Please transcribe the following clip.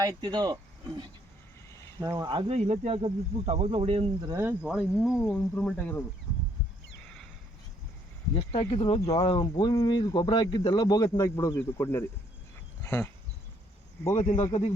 ಆಯ್ತಿದು. ನಾವು ಆಗಲೇ ಇಲತಿ ಹಾಕೋದು ಬಿಟ್ಬಿಟ್ಟು ಅವಾಗಲೇ ಹೊಡೆ ಅಂದರೆ ಜೋಳ ಇನ್ನೂ ಇಂಪ್ರೂವ್ಮೆಂಟ್ ಆಗಿರೋದು. ಎಷ್ಟು ಹಾಕಿದ್ರು ಜೋಳ ಭೂಮಿ ಮೇಲೆ ಗೊಬ್ಬರ ಹಾಕಿದ್ದೆಲ್ಲ ಭೋಗ ತಿಂದು ಹಾಕ್ಬಿಡೋದು ಇದು ಕೊಡ್ನರಿ. ಭೋಗ ತಿಂದು ಹಾಕೋದು ಈಗ.